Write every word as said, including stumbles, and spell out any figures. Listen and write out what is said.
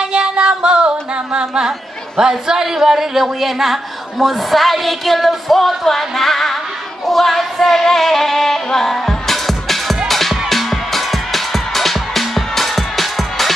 Nyana mona mama, batswadi ba rile go yena mosadi ke lefotwana wa tshelelwa.